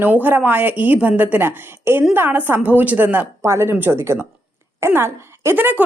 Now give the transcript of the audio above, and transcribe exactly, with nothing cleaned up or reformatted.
മനോഹരമായ ഈ ബന്ധത്തിന് എന്താണ് സംഭവിച്ചതെന്ന് പലരും ചോദിക്കുന്നു. എന്നാൽ ഇതിനെക്കുറിച്ച്.